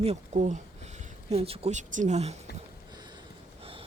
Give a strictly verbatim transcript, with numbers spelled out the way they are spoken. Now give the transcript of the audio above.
없고 그냥 죽고 싶지만.